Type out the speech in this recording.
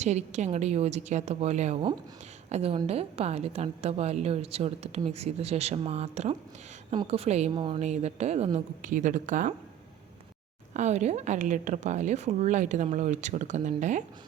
ശരിക്കും അങ്ങോട്ട് യോജിക്കാത്ത പോലെ ആവും. അതുകൊണ്ട് പാല് തണുത്ത പാലിൽ ഒഴിച്ച് കൊടുത്തിട്ട് മിക്സ് ചെയ്ത ശേഷം മാത്രം നമുക്ക് ഫ്ലെയിം ഓൺ ചെയ്തിട്ട് ഇതൊന്ന് കുക്ക് ചെയ്തെടുക്കാം. ആ ഒരു 1/2 ലിറ്റർ പാല് ഫുള്ളായിട്ട് നമ്മൾ ഒഴിച്ച് കൊടുക്കുന്നുണ്ട്.